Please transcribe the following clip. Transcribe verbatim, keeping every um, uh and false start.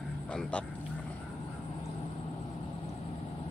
Mantap.